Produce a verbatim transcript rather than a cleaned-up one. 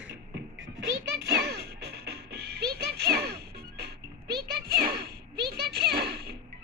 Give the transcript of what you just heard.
Pikachu! Pikachu! Pikachu! Pikachu!